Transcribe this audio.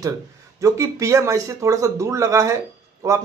जो कि PMI से थोड़ा सा दूर लगा है। वो।